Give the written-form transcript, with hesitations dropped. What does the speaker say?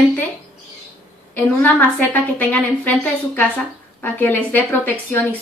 En una maceta que tengan enfrente de su casa para que les dé protección y